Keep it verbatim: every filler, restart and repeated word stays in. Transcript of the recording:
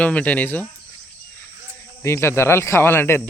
Tennis. దీంట్లో ధరలు కావాలంటే.